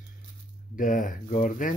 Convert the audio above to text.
در garden.